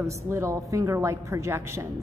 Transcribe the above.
Those little finger-like projections.